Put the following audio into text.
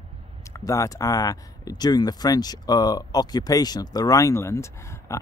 that during the French occupation of the Rhineland,